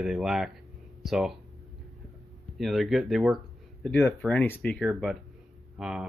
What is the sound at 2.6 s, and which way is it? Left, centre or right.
Speech, centre.